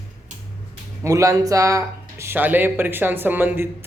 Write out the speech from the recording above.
मुलांचा शालेय परीक्षांसंबंधित.